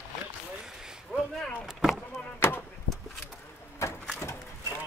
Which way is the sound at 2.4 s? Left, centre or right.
Left.